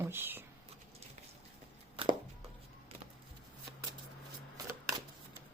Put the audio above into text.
Ой.